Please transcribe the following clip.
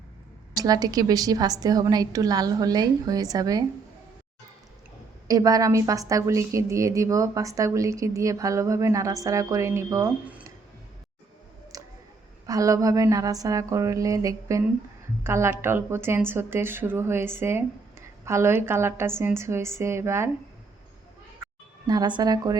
মশলাটিকে বেশি ভাজতে হবে না, একটু লাল হলেই হয়ে যাবে। এবার আমি পাস্তাগুলিকে দিয়ে দিব। পাস্তাগুলিকে দিয়ে ভালোভাবে নাড়াচাড়া করে নিব। ভালোভাবে নাড়াচাড়া করলে দেখবেন কালারটা অল্প চেঞ্জ হতে শুরু হয়েছে। ভালোই কালারটা চেঞ্জ হয়েছে। এবার নাড়াচাড়া করে।